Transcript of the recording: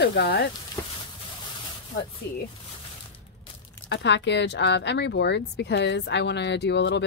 Also got, let's see, a package of emery boards because I want to do a little bit